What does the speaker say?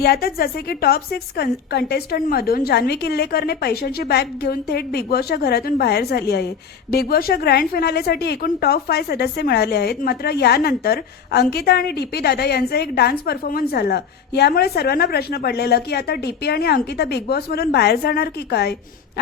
यातच जसे की टॉप 6 कंटेस्टंटमधून जान्हवी किल्लेकरने पैशांची बॅग घेऊन थेट बिग बॉसच्या घरातून बाहेर झाली आहे. बिग बॉसच्या ग्रँड फिनालेसाठी एकूण टॉप 5 सदस्य मिळाले आहेत. मात्र यानंतर अंकिता आणि डीपी दादा यांचा एक डान्स परफॉर्मन्स झाला. यामुळे सर्वांना प्रश्न पडलेला की आता डीपी आणि अंकिता बिग बॉसमधून बाहेर जाणार की काय?